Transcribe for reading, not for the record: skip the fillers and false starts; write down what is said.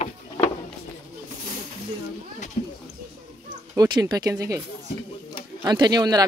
Ohatrino paquet zegny e? Antaniao raha.